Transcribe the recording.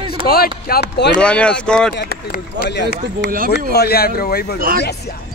Scott क्या point. Good one यार, Scott. Good call यार, इसको बोला भी गुड कॉल यार ब्रो, वही बोल रहा हूं। यस यार।